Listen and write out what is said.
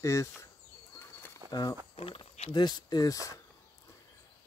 This is.